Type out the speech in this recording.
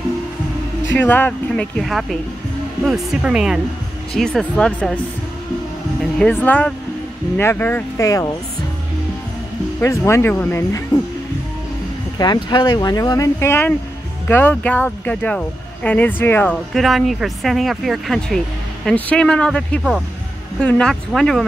True love can make you happy. Ooh, Superman. Jesus loves us, and his love never fails. Where's Wonder Woman? Okay, I'm totally Wonder Woman fan. Go Gal Gadot and Israel. Good on you for standing up for your country. And shame on all the people who knocked Wonder Woman.